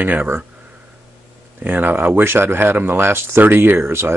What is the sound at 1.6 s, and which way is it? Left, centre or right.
Speech, right.